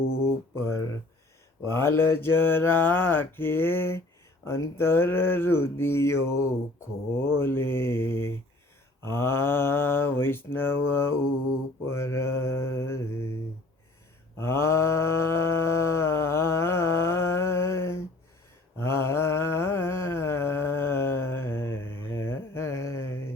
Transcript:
ઉપર વાલ જ રાખે, અંતર રુદિયો ખોલે. આ વૈષ્ણવ ઉપર આ.